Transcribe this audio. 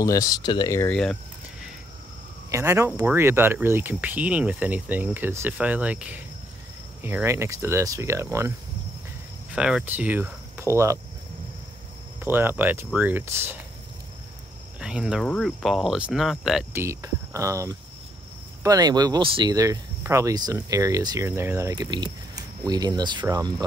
To the area. And I don't worry about it really competing with anything, because if I like, here, right next to this, we got one. If I were to pull it out by its roots, I mean, the root ball is not that deep. But anyway, we'll see. There are probably some areas here and there that I could be weeding this from.